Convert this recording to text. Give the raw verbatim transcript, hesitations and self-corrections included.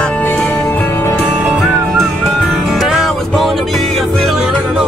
I was born to be a fiddle and I know.